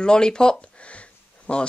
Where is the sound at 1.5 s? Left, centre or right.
Left.